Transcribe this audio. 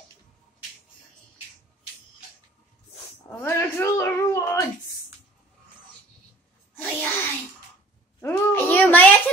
I'm gonna kill everyone! Oh my god. You might.